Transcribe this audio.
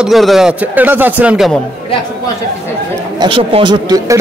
গরু দেখা যাচ্ছে, এটা চাচ্ছিলেন কেমন? 165।